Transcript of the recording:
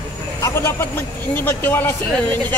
Ako dapat hindi magtiwala sa'yo. Hindi ka.